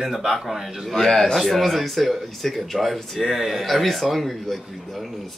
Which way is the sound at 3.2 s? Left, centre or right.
Centre.